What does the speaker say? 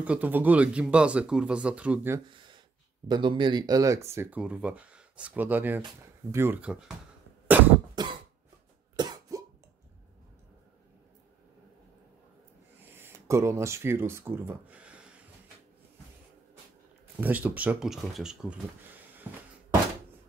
To w ogóle gimbazę, kurwa, zatrudnię. Będą mieli elekcję, kurwa. Składanie biurka. Korona świrus, kurwa. Weź to przepłucz chociaż, kurwa.